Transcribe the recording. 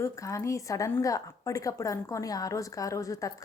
కానీ సడన్గా అప్పటికప్పుడు అనుకొని ఆ రోజుకి ఆ రోజు.